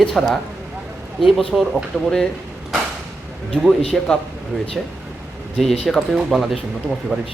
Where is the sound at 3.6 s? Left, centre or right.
Centre.